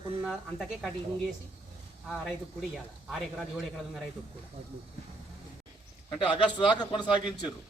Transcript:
ఉన్న అంతకే కటింగ్ చేసి ఆ రైతుకు కూడా ఇవ్వాలి. 6 ఎకరాలు 7 ఎకరాలు ఉన్న రైతుకు కూడా. అంటే ఆగస్టు దాకా కొనసాగించారు.